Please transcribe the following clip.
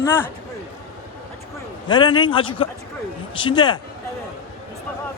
Ne? Nerenin? Hacı Hacıköy. İçinde. Evet. Mustafa.